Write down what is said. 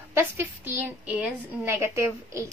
plus 15 is negative 8.